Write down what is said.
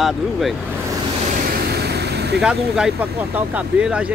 Viu, velho? Chegar num lugar aí pra cortar o cabelo,